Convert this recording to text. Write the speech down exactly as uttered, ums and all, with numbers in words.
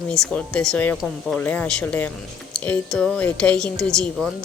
Miss করতেছো, এরকম বলে। আসলে এই তো এটাই কিন্তু জীবন।